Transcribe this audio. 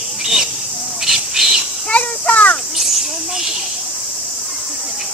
サルさん。